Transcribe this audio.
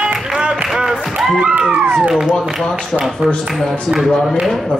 801 Foxtrot, first to Maxi with Radomir, and a